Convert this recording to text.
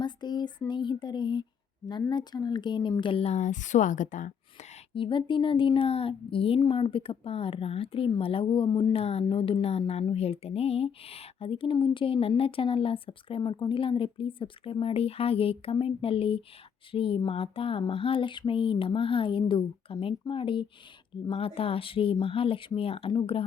ನಮಸ್ತೆ ಸ್ನೇಹಿತರೆ, ನನ್ನ ಚಾನಲ್ಗೆ ನಿಮಗೆಲ್ಲ ಸ್ವಾಗತ. ಇವತ್ತಿನ ದಿನ ಏನು ಮಾಡಬೇಕಪ್ಪ ರಾತ್ರಿ ಮಲಗುವ ಮುನ್ನ ಅನ್ನೋದನ್ನು ನಾನು ಹೇಳ್ತೇನೆ. ಅದಕ್ಕಿಂತ ಮುಂಚೆ ನನ್ನ ಚಾನಲ್ನ ಸಬ್ಸ್ಕ್ರೈಬ್ ಮಾಡ್ಕೊಂಡಿಲ್ಲ ಅಂದರೆ ಪ್ಲೀಸ್ ಸಬ್ಸ್ಕ್ರೈಬ್ ಮಾಡಿ. ಹಾಗೆ ಕಮೆಂಟ್ನಲ್ಲಿ ಶ್ರೀ ಮಾತಾ ಮಹಾಲಕ್ಷ್ಮೀ ನಮಃ ಎಂದು ಕಮೆಂಟ್ ಮಾಡಿ. ಮಾತಾ ಶ್ರೀ ಮಹಾಲಕ್ಷ್ಮಿಯ ಅನುಗ್ರಹ.